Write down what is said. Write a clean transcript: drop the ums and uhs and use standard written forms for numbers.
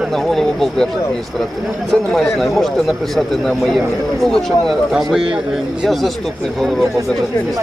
На голову облдержадміністрації. Це не має значення. Можете написати на моє ім'я. Ну, лучше на А ви, я заступник голови облдержадміністрації.